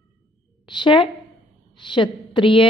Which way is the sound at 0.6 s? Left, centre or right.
Centre.